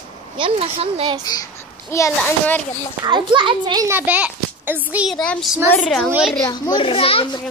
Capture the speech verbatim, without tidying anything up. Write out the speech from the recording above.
يلا خلص. يلا أنوار يلا. طلعت عنبة صغيرة مش مرة مرة مرة مرة مرة.